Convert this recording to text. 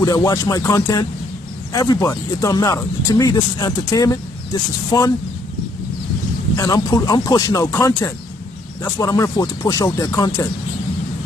That watch my content, everybody, it don't matter. To me, this is entertainment. This is fun. And I'm pushing out content. That's what I'm here for, to push out that content.